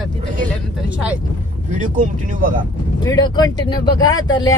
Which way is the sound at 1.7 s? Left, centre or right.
Right.